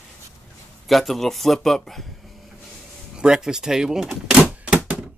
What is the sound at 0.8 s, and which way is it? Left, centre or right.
Speech, centre.